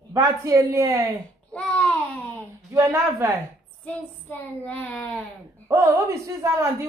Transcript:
Batielien. Play. Juenava. Switzerland. Oh, obi Switzerland.